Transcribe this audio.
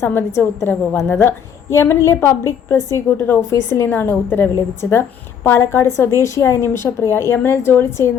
സംബന്ധിച്ച ഉത്തരവ് വന്നത്. യമനിലെ പബ്ലിക് പ്രോസിക്യൂട്ടർ ഓഫീസിൽ നിന്നാണ് ഉത്തരവ് ലഭിച്ചത്. പാലക്കാട് സ്വദേശിയായ നിമിഷപ്രിയ യമനിൽ ജോലി ചെയ്യുന്ന.